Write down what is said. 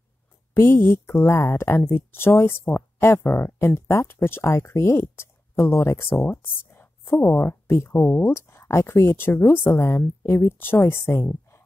Be ye glad and rejoice forever in that which I create, the Lord exhorts. For, behold, I create Jerusalem a rejoicing,